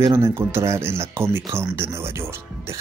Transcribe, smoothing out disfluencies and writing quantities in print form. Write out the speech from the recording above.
Pudieron encontrar en la Comic Con de Nueva York.